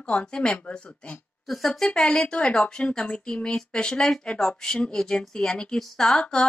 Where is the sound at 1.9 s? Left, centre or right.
Centre.